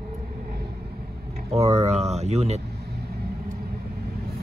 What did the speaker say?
Or unit.